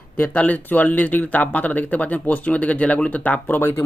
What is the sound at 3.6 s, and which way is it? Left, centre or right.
Speech, left.